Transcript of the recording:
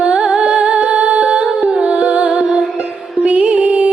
P.